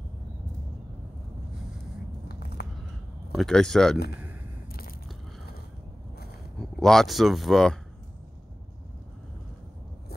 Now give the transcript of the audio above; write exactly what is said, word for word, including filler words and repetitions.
Like I said, lots of uh,